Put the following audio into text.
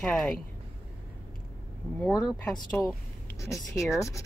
Okay, mortar pestle is here.